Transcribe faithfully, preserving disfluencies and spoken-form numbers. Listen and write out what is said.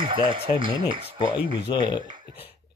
Was there ten minutes, but he was uh,